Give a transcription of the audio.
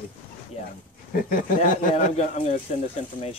Yeah. That, and I'm gonna send this information.